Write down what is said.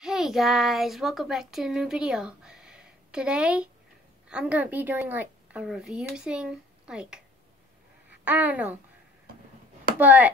Hey guys, welcome back to a new video. Today, I'm gonna be doing like a review thing, like, I don't know, but